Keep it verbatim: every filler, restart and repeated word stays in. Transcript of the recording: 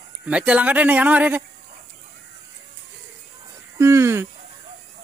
Match ළඟට එන්න යනවා රේට. හ්ම්.